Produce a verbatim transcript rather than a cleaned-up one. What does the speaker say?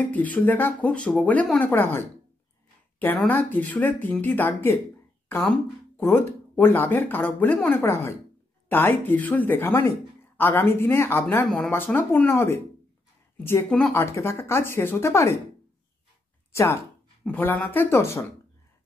ত্রিশূল দেখা খুব শুভ বলে মনে করা হয়, কেননা ত্রিশূলের তিনটি দাগকে কাম, ক্রোধ ও লাভের কারক বলে মনে করা হয়। তাই ত্রিশূল দেখা মানে আগামী দিনে আপনার মনোবাসনা পূর্ণ হবে, যে কোনো আটকে থাকা কাজ শেষ হতে পারে। চার, ভোলানাথের দর্শন।